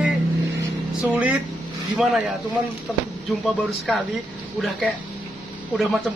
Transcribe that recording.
Sulit gimana ya, cuman jumpa baru sekali udah kayak udah macam.